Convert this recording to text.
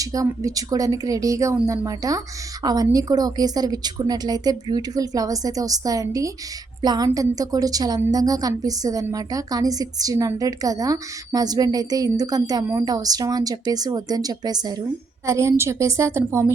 విచ్చుకోవడానికి రెడీగా ఉందన్నమాట. అవన్నీ కూడా ఒకేసారి విచ్చుకున్నట్లయితే బ్యూటిఫుల్ ఫ్లవర్స్ అయితే వస్తాయండి. ప్లాంట్ అంతా కూడా చాలా అందంగా కనిపిస్తుంది అనమాట. కానీ 1600 కదా, మా హస్బెండ్ అయితే ఎందుకు అంత అమౌంట్ అవసరమా అని చెప్పేసి వద్దని చెప్పేశారు. సరే అని చెప్పేసి అతను.